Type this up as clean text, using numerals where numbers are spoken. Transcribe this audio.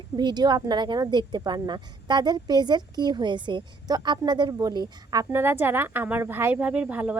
Video আপনারা কেন দেখতে পান না, তাদের পেজের কি হয়েছে? তো আপনাদের বলি, আপনারা যারা আমার ভাই ভাবির ভালোবাসা।